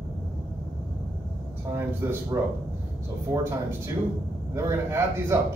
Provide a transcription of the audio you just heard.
Times this row. So 4 times 2. And then we're going to add these up.